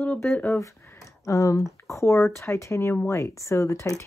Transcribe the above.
Little bit of QoR titanium white. So the titanium